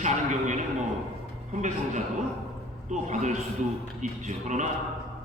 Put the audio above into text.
않은 경우에는 뭐 손배성사도 또 받을 수도 있죠. 그러나